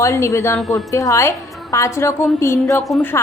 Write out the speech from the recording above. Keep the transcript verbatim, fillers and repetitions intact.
নিবেদন করতে হয়, পাঁচ রকম, তিন রকম।